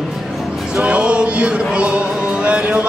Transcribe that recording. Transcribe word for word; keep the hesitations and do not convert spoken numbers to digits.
So beautiful and you're